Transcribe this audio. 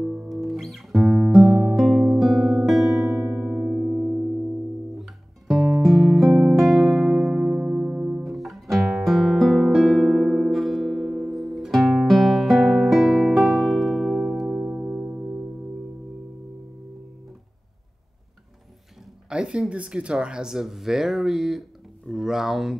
I think this guitar has a very round